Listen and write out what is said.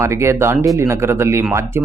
ದಾಂಡೇಲಿ ನಗರದಲ್ಲಿ ಮಾಧ್ಯಮ.